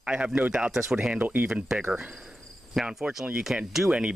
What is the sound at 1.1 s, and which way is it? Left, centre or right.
Speech, right.